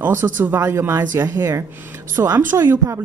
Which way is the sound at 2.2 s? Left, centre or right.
Right.